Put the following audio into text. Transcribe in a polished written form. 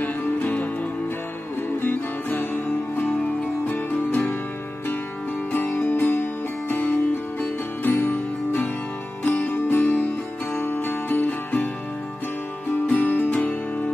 Mutatom valódi hazám.